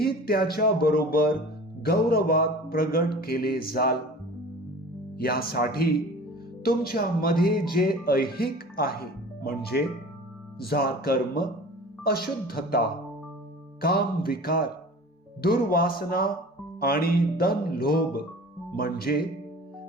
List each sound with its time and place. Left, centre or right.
0.0 s speech: left
5.1 s speech: left
10.6 s speech: left